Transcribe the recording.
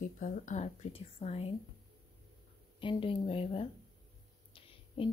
People are pretty fine and doing very well. In